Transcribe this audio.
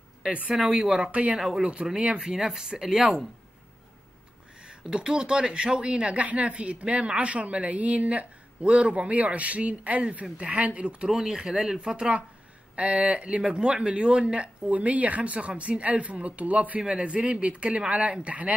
الثانوي ورقيا أو إلكترونيا في نفس اليوم. الدكتور طارق شوقي: نجحنا في إتمام 10,420,000 امتحان إلكتروني خلال الفترة لمجموع 1,155,000 من الطلاب في منازلهم. بيتكلم على امتحانات.